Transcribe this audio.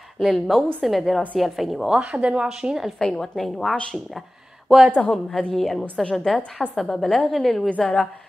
للموسم الدراسي 2021-2022. وتهم هذه المستجدات حسب بلاغ للوزارة.